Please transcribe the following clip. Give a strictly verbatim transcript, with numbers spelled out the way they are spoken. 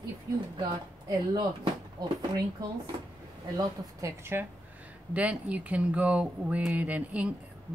If you've got a lot of wrinkles, a lot of texture, then you can go with an ink.